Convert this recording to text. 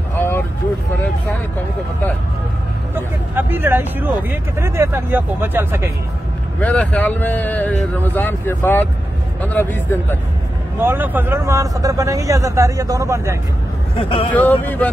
और झूठ फरेब सारे कौम को पता है। तो अभी लड़ाई शुरू हो गई है, कितनी देर तक ये हुकूमत चल सकेगी? मेरे ख्याल में रमजान के बाद 15-20 दिन तक। मौलाना फजलुर रहमान सदर बनेंगे या जरदारी, या दोनों बन जाएंगे? जो भी।